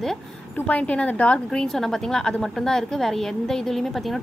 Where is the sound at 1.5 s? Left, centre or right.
Centre.